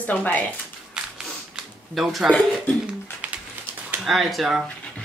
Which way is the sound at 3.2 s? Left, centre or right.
Centre.